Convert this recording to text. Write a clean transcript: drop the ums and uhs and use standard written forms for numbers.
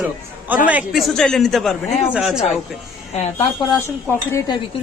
অথবা এক পিসও চাইলে নিতে পারবে, ঠিক আছে? আচ্ছা, ওকে। হ্যাঁ, তারপর আসুন কফির এটার ভিতরে।